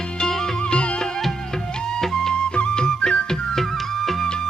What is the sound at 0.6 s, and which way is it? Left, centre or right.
Music, left.